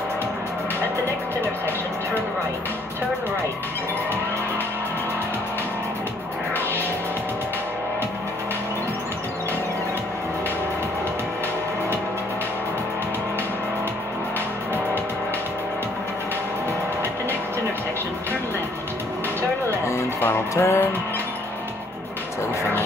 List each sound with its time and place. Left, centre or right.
20.5 s music: left
22.6 s vehicle: left